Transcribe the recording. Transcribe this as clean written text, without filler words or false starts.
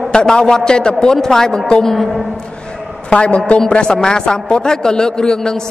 ទៅដល់វត្តចេតពុនថ្វាយបង្គំព្រះសម្មាសម្ពុទ្ធ ហើយក៏លើករឿងនឹង។